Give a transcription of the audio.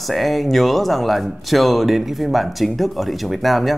Sẽ nhớ rằng là chờ đến cái phiên bản chính thức ở thị trường Việt Nam nhé.